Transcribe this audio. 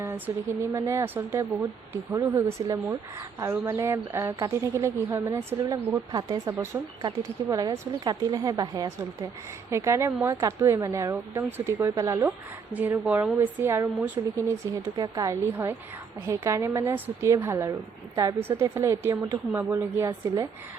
চুলিখিনি মানে আচলতে বহুত দীঘলো হৈ গৈছিলে মোৰ। আৰু মানে কাটি থাকিলে কি হয়, মানে চুলিবিলাক বহুত ফাটে চাবচোন। কাটি থাকিব লাগে, চুলি কাটিলেহে বাঢ়ে আচলতে। সেইকাৰণে মই কাটোৱেই মানে আৰু একদম চুটি কৰি পেলালোঁ, যিহেতু গৰমো বেছি আৰু মোৰ চুলিখিনি যিহেতুকে কাৰ্লি হয়, সেইকাৰণে মানে চুটিয়ে ভাল আৰু। তাৰপিছতে এইফালে ATMতো সোমাবলগীয়া আছিলে।